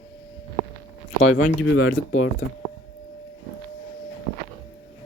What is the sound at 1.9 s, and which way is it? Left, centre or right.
Speech, left.